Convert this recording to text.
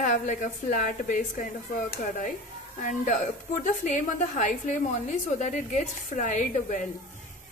I have like a flat base kind of a kadai, and put the flame on the high flame only so that it gets fried well.